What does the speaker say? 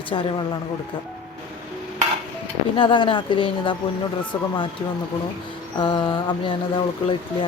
ചാറിയ വെള്ളമാണ് കൊടുക്കുക. പിന്നെ അതങ്ങനെ ആക്കി കഴിഞ്ഞാൽ പൊന്നു ഡ്രസ്സൊക്കെ മാറ്റി വന്നിക്കണു. അപ്പം ഞാനത് അവൾക്കുള്ള ഇഡ്ഡലി.